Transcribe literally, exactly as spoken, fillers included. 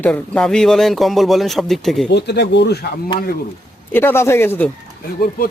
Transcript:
এটার নাভি বলেন, কম্বল বলেন, সব দিক থেকে। প্রত্যেকটা গরু মানের গরু। এটা দাঁত হয়ে গেছে তো? এই গরু।